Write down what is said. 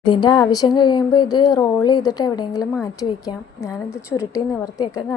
ഇതിന്റെ ആവശ്യം കഴിയുമ്പോൾ ഇത് റോൾ ചെയ്തിട്ട് എവിടെയെങ്കിലും മാറ്റി വയ്ക്കാം. ഞാനിത് ചുരുട്ടി നിവർത്തിയൊക്കെ.